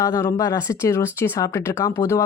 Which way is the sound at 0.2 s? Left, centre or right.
Left.